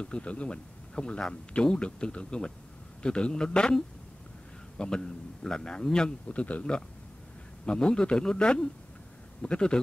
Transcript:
Tư tưởng của mình, không làm chủ được tư tưởng của mình. Tư tưởng nó đến và mình là nạn nhân của tư tưởng đó. Mà muốn tư tưởng nó đến, mà cái tư tưởng.